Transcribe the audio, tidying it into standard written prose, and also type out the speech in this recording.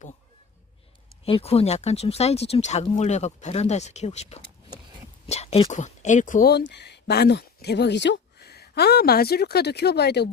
엘크혼 약간 좀 사이즈 좀 작은 걸로 해갖고 베란다에서 키우고 싶어. 자, 엘크혼 10,000원. 대박이죠? 아, 마주르카도 키워봐야 되고.